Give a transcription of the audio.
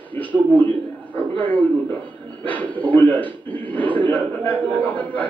И что будет? А куда я уйду-то? Погулять.